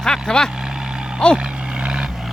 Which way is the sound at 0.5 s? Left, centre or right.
Centre.